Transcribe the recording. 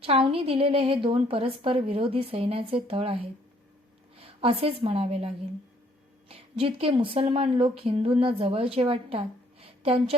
छावणी दिलेले हे दोन परस्पर विरोधी सैन्याचे तळ आहेत असेच म्हणावे लागेल. जितके मुसलमान लोक हिंदूंना जवळचे वाटतात, त्यांच्या.